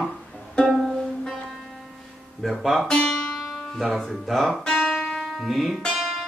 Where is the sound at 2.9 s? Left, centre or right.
Centre.